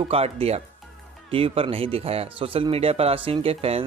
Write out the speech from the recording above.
काट दिया, टीवी पर नहीं दिखाया। सोशल मीडिया पर आसिम के फैंस।